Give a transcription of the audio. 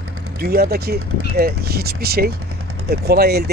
Dünyadaki hiçbir şey kolay elde